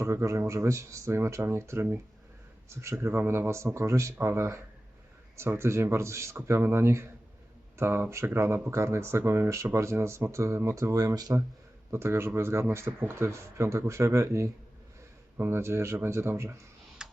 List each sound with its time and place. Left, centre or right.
0.0 s speech: right
10.9 s speech: right
11.9 s speech: right
15.4 s speech: right
17.0 s tick-tock: centre